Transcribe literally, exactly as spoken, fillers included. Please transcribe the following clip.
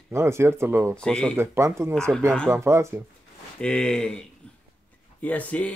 No, es cierto, las cosas de espanto no se olvidan tan fácil. Eh, y así.